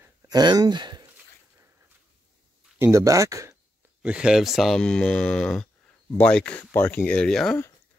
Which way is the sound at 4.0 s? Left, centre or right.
Centre.